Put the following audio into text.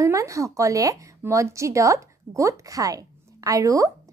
মুছলমানসকলে মছজিদত গোট খায় আৰু।